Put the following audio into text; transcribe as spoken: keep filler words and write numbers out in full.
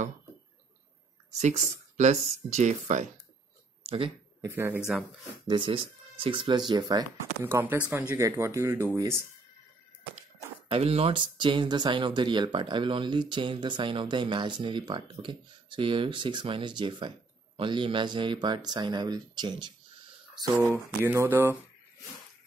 Six plus j five. Okay, if your exam, this is six plus j five. In complex conjugate, what you will do is, I will not change the sign of the real part, I will only change the sign of the imaginary part. Okay, so here six minus j five, only imaginary part sign I will change. So you know the